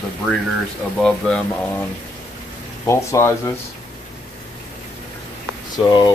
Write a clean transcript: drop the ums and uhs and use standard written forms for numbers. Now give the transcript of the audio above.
The breeders above them on both sizes. So